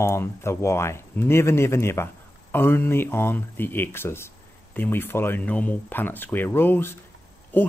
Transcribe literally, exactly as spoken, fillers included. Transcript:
On the Y. Never, never, never. Only on the X's. Then we follow normal Punnett square rules.